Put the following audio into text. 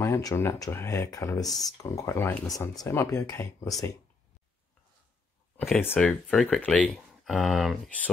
My actual natural hair colour has gone quite light in the sun, so it might be okay. We'll see. Okay, so very quickly, you saw